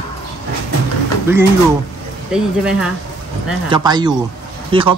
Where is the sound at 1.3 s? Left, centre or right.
Centre.